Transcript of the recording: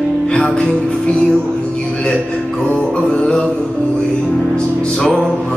How can you feel when you let go of a lover who is so much?